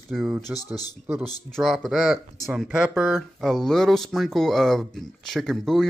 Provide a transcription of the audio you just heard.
Do just a little drop of that, some pepper, a little sprinkle of chicken bouillon.